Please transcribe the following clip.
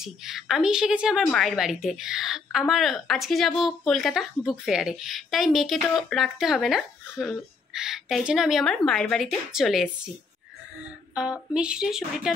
আমি এসে গেছি আমার মায়ের বাড়িতে। আমার আজকে যাব কলকাতা বুক ফেয়ারে, তাই মেয়েকে তো রাখতে হবে না, তাই জন্য আমি আমার মায়ের বাড়িতে চলে এসেছি। মিশ্রের শরীরটা।